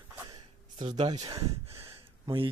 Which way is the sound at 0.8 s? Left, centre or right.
Centre.